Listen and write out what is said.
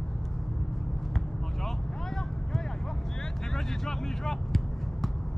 好球！Hey Reggie, drop me, drop.